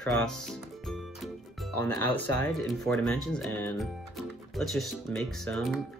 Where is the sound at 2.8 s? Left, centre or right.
Centre.